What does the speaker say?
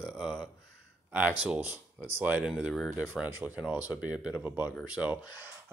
The axles that slide into the rear differential can also be a bit of a bugger. So